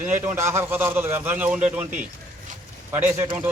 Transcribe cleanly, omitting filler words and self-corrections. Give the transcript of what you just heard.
తినేటువంటి ఆహార పదార్థాలు వ్యర్థంగా ఉండేటువంటి పడేసేటువంటి.